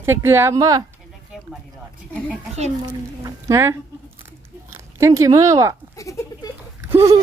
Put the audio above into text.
ใส่เกลือบ่ เค็มบ่มี ฮะ เข้มขี้มือบ่